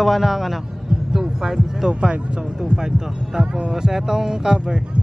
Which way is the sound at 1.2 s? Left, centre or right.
Centre.